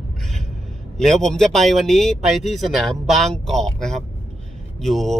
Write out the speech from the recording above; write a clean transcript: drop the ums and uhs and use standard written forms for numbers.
เดี๋ยวผมจะไปวันนี้ไปที่สนามบางกอกนะครับ อยู่